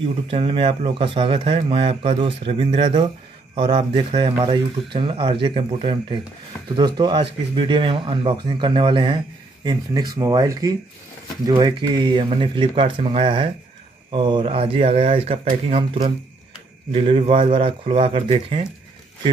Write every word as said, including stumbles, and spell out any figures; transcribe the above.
YouTube channel में आप लोगों का स्वागत है। मैं आपका दोस्त रविंद्र यादव और आप देख रहे हैं हमारा YouTube channel R J computer and tech. तो दोस्तों, आज की इस वीडियो में हम अनबॉक्सिंग करने वाले हैं इन्फिनिक्स मोबाइल की, जो है कि मैंने फ्लिपकार्ट से मंगाया है और आज ही आ गया। इसका पैकिंग हम तुरंत डिलीवरी बॉय द्वारा खुलवा कर देखें। फिर।